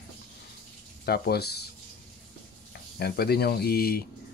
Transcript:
Tapos, yan, pwede nyong i-